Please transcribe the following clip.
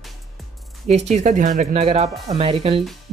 इस चीज़ का ध्यान रखना, अगर आप अमेरिकन